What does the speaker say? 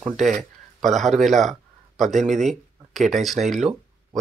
ఉంటే 16,018 కేటాయించిన ఇల్లు.